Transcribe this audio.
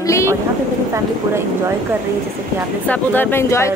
और यहाँ पे मेरी फैमिली पूरा एंजॉय कर रही है, जैसे कि आप सब उधर पे एंजॉय।